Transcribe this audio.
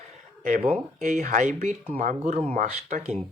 এবং এই হাইব্রিড মাগুর মাছটা কিন্তু।